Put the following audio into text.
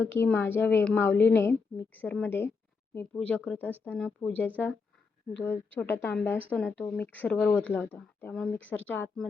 की माझ्या माऊलीने मिक्सरमध्ये मी पूजा करत असताना पूजेचा जो छोटा तांब्या असतो ना, तो मिक्सरवर ओतला होता. त्यामुळे मिक्सरच्या आतमध्ये.